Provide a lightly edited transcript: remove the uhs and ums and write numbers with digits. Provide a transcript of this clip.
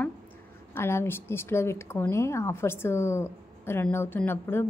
అలా విష్ లిస్ట్లో పెట్టుకొని ఆఫర్స్ రన్ అవుతున్నప్పుడు.